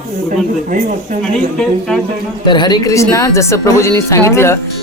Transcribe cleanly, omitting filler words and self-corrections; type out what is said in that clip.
त्यांचं स्थायी वास्तव्य आणि ते काय तर हरे कृष्णा, जसं प्रभूजींनी सांगितलं.